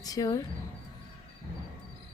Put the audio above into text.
ওর।